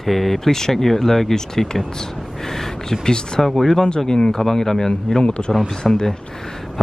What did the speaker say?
Please check your luggage tickets. 그치, 비슷하고 일반적인 가방이라면 이런 것도 저랑 비슷한데.